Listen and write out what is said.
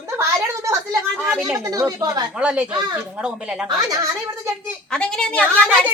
ഭാര്യയുടെ മുമ്പേ ഫസ്റ്റിലെ കാണിച്ചു, നിയമത്തിന്റെ മുമ്പിൽ പോവാൻ. നിങ്ങളല്ലേ ജഡ്ജി, നിങ്ങളുടെ മുമ്പിലെല്ലാം. ഞാനാ ഇവിടുത്തെ ജഡ്ജി. അതെങ്ങനെയാ നീ അത് ഞാൻ?